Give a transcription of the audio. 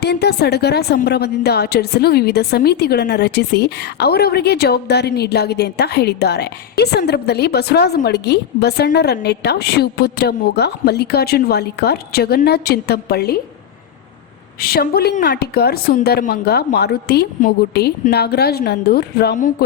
ಅತ್ಯಂತ ಸಡಗರ ಸಂಭ್ರಮದಿಂದ ಆಚರಿಸಲು ವಿವಿಧ ಸಮಿತಿಗಳನ್ನು ರಚಿಸಿ ಅವರವರಿಗೆ ಜವಾಬ್ದಾರಿ ನೀಡಲಾಗಿದೆ ಅಂತ ಹೇಳಿದ್ದಾರೆ. ಈ ಸಂದರ್ಭದಲ್ಲಿ ಬಸವರಾಜ ಮಳಗಿ, ಬಸಣ್ಣ ರನ್ನೆಟ್ಟ, ಶಿವಪುತ್ರ ಮೋಗ, ಮಲ್ಲಿಕಾರ್ಜುನ್ ವಾಲಿಕಾರ್, ಜಗನ್ನಾಥ್ ಚಿಂತಂಪಳ್ಳಿ, ಶಂಭುಲಿಂಗ್ ನಾಟಿಕಾರ್, ಸುಂದರ್ ಮಂಗ, ಮಾರುತಿ ಮೊಗುಟಿ, ನಾಗರಾಜ್ ನಂದೂರ್, ರಾಮು.